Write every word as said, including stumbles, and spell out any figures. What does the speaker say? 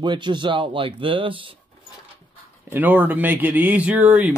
Switches out like this. In order to make it easier, you